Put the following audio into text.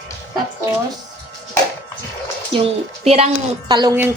Tapos, yung tirang talong yun.